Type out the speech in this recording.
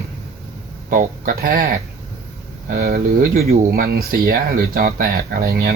ตกกระแทก หรืออยู่ๆมันเสียหรือจอแตกอะไรเงี้ย